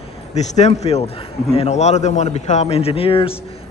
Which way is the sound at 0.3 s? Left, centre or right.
Left.